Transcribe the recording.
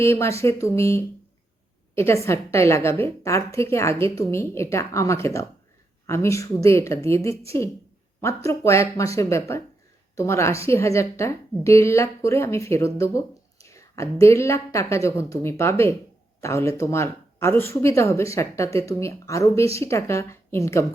এই মাসে তুমি এটা সাট্টায় লাগাবে, তার থেকে আগে তুমি এটা আমাকে দাও, আমি সুদে এটা দিয়ে দিচ্ছি। মাত্র কয়েক মাসের ব্যাপার, তোমার 80,000টা 1.5 লাখ করে আমি ফেরত দেবো। আর 1.5 লাখ টাকা যখন তুমি পাবে তাহলে তোমার আরও সুবিধা হবে, সাট্টাতে তুমি আরও বেশি টাকা ইনকাম।